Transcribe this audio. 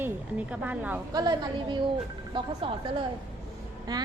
อันนี้ก็บ้านเราก็เลยมารีวิวบขสซะเลย นะ